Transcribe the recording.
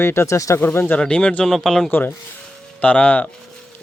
এটা চেষ্টা করবেন, যারা ডিমের জন্য পালন করেন তারা।